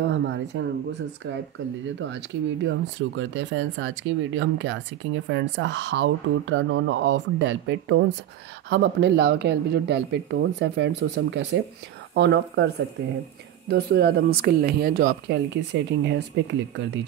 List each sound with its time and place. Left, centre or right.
0.0 s speech: right
2.0 s speech: right